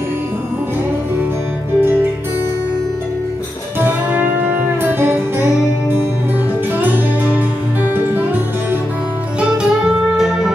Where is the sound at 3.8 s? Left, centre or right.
Right.